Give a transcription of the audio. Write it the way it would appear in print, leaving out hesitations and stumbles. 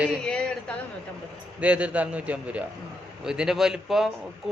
ഏതെടുത്താലും 150. ഇത് ഏതെടുത്താലും 150 രൂപ. ഇതിന്റെ വലിപ്പം.